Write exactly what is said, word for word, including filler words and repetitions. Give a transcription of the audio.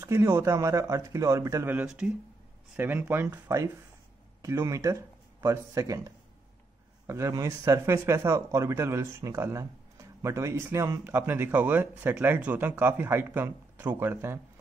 उसके लिए होता है हमारा अर्थ के लिए orbital velocity seven point five kilometre per second. अगर मुझे सरफेस पे ऐसा ऑर्बिटल वेलोसिटी निकालना है, बट वही इसलिए हम आपने देखा होगा सैटेलाइट जो होते हैं काफ़ी हाइट पे हम थ्रो करते हैं।